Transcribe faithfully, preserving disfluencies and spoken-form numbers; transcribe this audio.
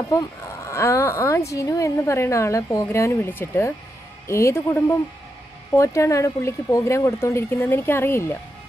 അപ്പം ആ ആ ജിനു എന്ന് പറയുന്ന ആളെ പ്രോഗ്രാമിന് വിളിച്ചിട്ട് ഏത് കുടുംബം പോറ്റാനാണ് പുള്ളിക്ക് പ്രോഗ്രാം കൊടുത്തുകൊണ്ടിരിക്കുന്നതെന്ന് എനിക്കറിയില്ല.